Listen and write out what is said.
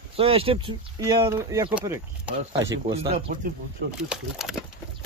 Sau îi aștept, i acoperă. Hai și cu ăsta.